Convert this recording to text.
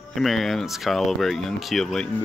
Hey Marianne, it's Kyle over at Young Kia of Layton.